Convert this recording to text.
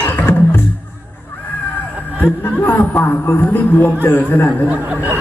ถึงว่าปากมึงถึงได้บวมเจอขนาดนั้น